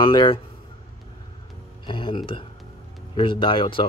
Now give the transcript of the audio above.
On there, and here's a diode. So